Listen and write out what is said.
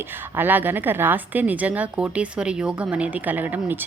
అలా గనక రాస్తే నిజంగా కోటీశ్వర యోగం అనేది కలగడం నిజం.